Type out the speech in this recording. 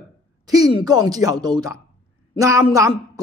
天光之後到達，啱啱。